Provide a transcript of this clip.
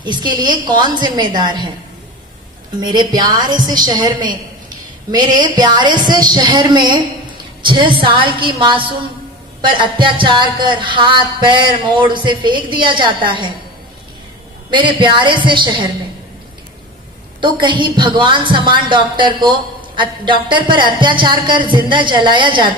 इसके लिए कौन जिम्मेदार है? मेरे प्यारे से शहर में, मेरे प्यारे से शहर में 6 साल की मासूम पर अत्याचार कर हाथ पैर मोड़ उसे फेंक दिया जाता है। मेरे प्यारे से शहर में तो कहीं भगवान समान डॉक्टर पर अत्याचार कर जिंदा जलाया जाता।